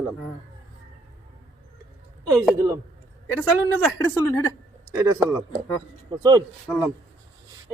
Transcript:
এই যে দিলাম। এটা চালুন না যা, এটা চালুন, এটা। এটা চাললাম। চল। চাললাম।